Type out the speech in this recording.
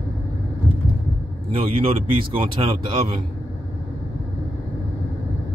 You know the beast's gonna turn up the oven.